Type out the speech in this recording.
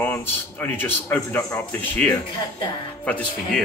Only just opened up this year. I've had this for years.